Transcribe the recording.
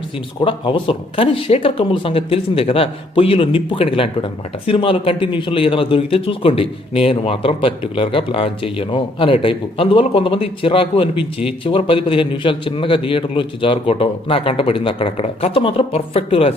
Scenes కూడా అవసరం. కానీ శేఖర్ కమ్ముల సంగతి తెలిసిందే కదా, పొయ్యిలో నిప్పు కణిక లాంటి అనమాట. సినిమాలో కంటిన్యూషన్ లో ఏదైనా దొరికితే చూసుకోండి, నేను మాత్రం పర్టికులర్ గా ప్లాన్ చెయ్యను అనే టైపు. అందువల్ల కొంతమంది చిరాకు అనిపించి చివరి 10-15 నిమిషాలు చిన్నగా థియేటర్లో వచ్చి జారుకోవటం నా కంటపడింది అక్కడక్కడ. కథ మాత్రం పర్ఫెక్ట్.